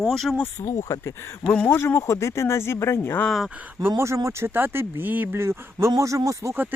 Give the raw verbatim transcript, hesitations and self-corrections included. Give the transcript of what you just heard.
Можемо слухати, ми можемо ходити на зібрання, ми можемо читати Біблію, ми можемо слухати.